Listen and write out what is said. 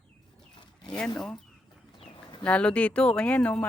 Ayan oh. Lalo dito, ayan oh.